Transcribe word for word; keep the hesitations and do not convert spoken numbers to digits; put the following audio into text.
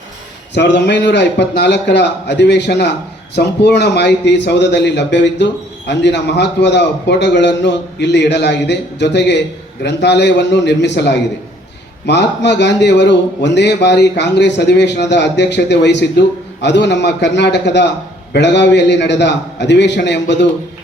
ಸಾವಿರದ ಒಂಬೈನೂರ ಇಪ್ಪತ್ನಾಲ್ಕರ ಅಧಿವೇಶನ ಸಂಪೂರ್ಣ ಮಾಹಿತಿ ಸೌಧದಲ್ಲಿ ಲಭ್ಯವಿದ್ದು, ಅಂದಿನ ಮಹತ್ವದ ಫೋಟೋಗಳನ್ನು ಇಲ್ಲಿ ಇಡಲಾಗಿದೆ. ಜೊತೆಗೆ ಗ್ರಂಥಾಲಯವನ್ನು ನಿರ್ಮಿಸಲಾಗಿದೆ. ಮಹಾತ್ಮ ಗಾಂಧಿಯವರು ಒಂದೇ ಬಾರಿ ಕಾಂಗ್ರೆಸ್ ಅಧಿವೇಶನದ ಅಧ್ಯಕ್ಷತೆ ವಹಿಸಿದ್ದು, ಅದು ನಮ್ಮ ಕರ್ನಾಟಕದ ಬೆಳಗಾವಿಯಲ್ಲಿ ನಡೆದ ಅಧಿವೇಶನ ಎಂಬುದು.